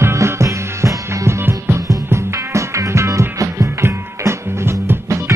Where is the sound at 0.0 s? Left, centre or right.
Right.